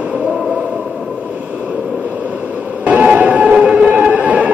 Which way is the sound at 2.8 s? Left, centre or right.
Right.